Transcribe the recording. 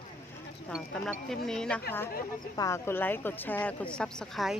สำหรับคลิปนี้นะคะ ฝากกดไลค์ กดแชร์ กด Subscribe.